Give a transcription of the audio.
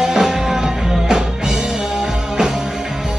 (no speech)